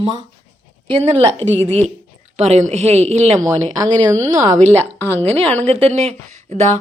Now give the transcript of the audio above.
അമ്മ എന്നുള്ള രീതിയിൽ പറയുന്നു. ഹേയ് ഇല്ല മോനെ, അങ്ങനെയൊന്നും ആവില്ല. അങ്ങനെയാണെങ്കിൽ തന്നെ ഇതാ.